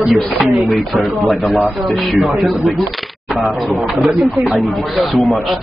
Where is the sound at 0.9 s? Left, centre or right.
Centre.